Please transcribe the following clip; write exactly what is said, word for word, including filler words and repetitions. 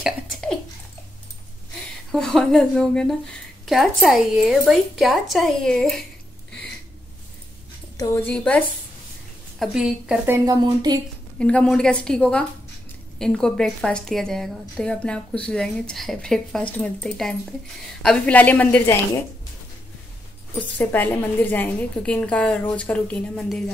क्या चाहिए, वो वाला सॉन्ग है ना, क्या चाहिए भाई क्या चाहिए। तो जी बस अभी करते हैं इनका मूड ठीक। इनका मूड कैसे ठीक होगा, इनको ब्रेकफास्ट दिया जाएगा तो ये अपने आप खुश हो जाएंगे, चाहे ब्रेकफास्ट मिलते ही टाइम पे। अभी फ़िलहाल ये मंदिर जाएंगे, उससे पहले मंदिर जाएंगे क्योंकि इनका रोज़ का रूटीन है मंदिर जाना।